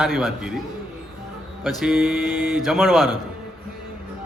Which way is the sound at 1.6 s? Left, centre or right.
Centre.